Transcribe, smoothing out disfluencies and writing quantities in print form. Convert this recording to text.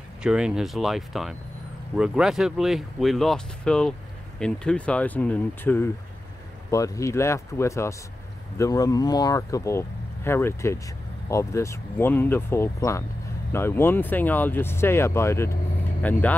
during his lifetime. Regrettably, we lost Phil in 2002, but he left with us the remarkable heritage of this wonderful plant. Now, one thing I'll just say about it, and that